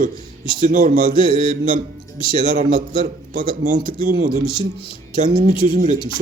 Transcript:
İşte normalde bilmem bir şeyler anlattılar. Fakat mantıklı bulmadığım için kendim bir çözüm ürettim.